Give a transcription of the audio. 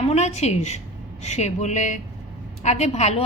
কেমন আছিস? সে বলে, আগে ভালো।